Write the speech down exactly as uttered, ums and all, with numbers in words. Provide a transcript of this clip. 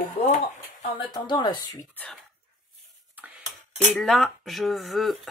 Au bord en attendant la suite. Et là, je veux.